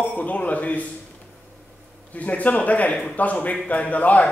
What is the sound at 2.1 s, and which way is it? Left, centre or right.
A man's voice, left.